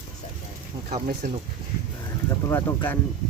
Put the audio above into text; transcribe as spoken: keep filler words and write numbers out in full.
มันขับไม่สนุก อ่านะครับเพราะว่าต้องการ